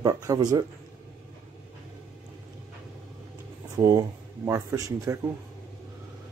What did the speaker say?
About covers it for my fishing tackle.